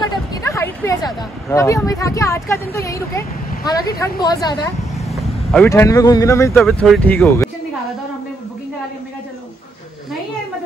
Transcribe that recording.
की ना हाइट पे है ज्यादा, तभी हमें था कि आज का दिन तो यहीं रुके, हालांकि ठंड बहुत ज्यादा है। अभी ठंड में घूमूंगी ना, मेरी तबीयत थोड़ी ठीक हो गई। दिखा रहा था और हमने बुकिंग करा ली, हमने कहा चलो नहीं है।